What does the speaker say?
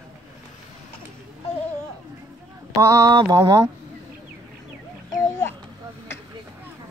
भौ भौ।